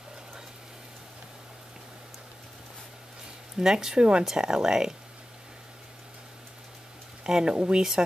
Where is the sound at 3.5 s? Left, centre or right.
Centre.